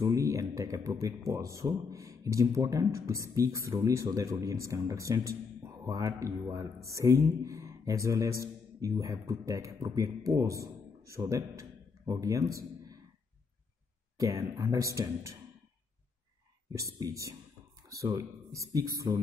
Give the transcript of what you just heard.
Slowly and take appropriate pause. So it is important to speak slowly so that audience can understand what you are saying, as well as you have to take appropriate pause so that audience can understand your speech. So speak slowly.